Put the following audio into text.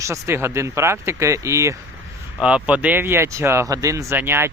6 годин практики і по 9 годин занять.